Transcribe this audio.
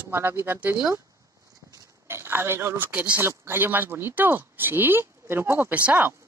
Su mala vida anterior. A ver, Horus, que eres el gallo más bonito. Sí, pero un poco pesado.